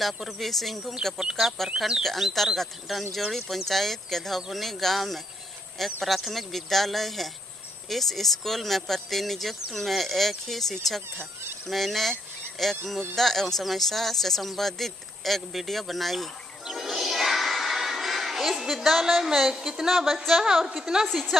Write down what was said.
पूर्वी सिंहभूम के पोटका प्रखंड के अंतर्गत डमजोड़ी पंचायत के धोबनी गांव में एक प्राथमिक विद्यालय है। इस स्कूल में प्रतिनियुक्त में एक ही शिक्षक था। मैंने एक मुद्दा एवं समस्या से संबंधित एक वीडियो बनाई। इस विद्यालय में कितना बच्चा है और कितना शिक्षक?